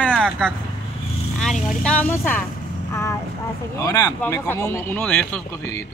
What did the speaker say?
Acá. Ánimo, ahorita vamos a seguir. Ahora me como uno de estos cociditos.